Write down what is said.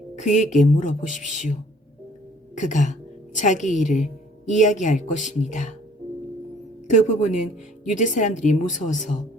그에게 물어보십시오. 그가 자기 일을 이야기할 것입니다. 그 부부는 유대 사람들이 무서워서